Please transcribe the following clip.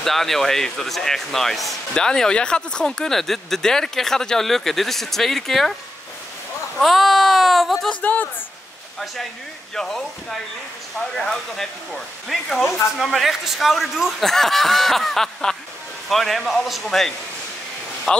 Daniel heeft, dat is echt nice. Daniel, jij gaat het gewoon kunnen. De derde keer gaat het jou lukken. Dit is de tweede keer. Oh, wat was dat? Als jij nu je hoofd naar je linkerschouder houdt, dan heb je core. Linkerhoofd naar mijn rechterschouder doe. Gewoon helemaal alles eromheen.